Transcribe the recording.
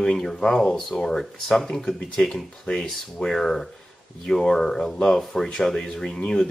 Your vows, or something could be taking place where your love for each other is renewed.